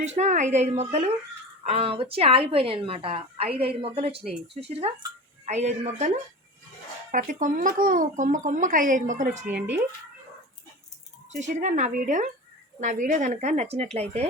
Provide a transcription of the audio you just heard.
చూసినా 5-5 మొగ్గలు వచ్చి ఆగిపోయినాయి అనమాట. 5-5 మొగ్గలు వచ్చినాయి చూసిరుగా. 5-5 మొగ్గలు ప్రతి కొమ్మకు కొమ్మకు 5-5 మొగ్గలు వచ్చినాయి అండి. చూసిరుగా నా వీడియో కనుక నచ్చినట్లయితే.